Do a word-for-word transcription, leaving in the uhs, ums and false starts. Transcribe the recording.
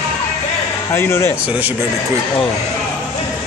How you know that? So that shit better be quick. Oh.